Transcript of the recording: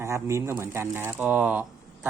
นะครับมิมก็เหมือนกันนะครับก็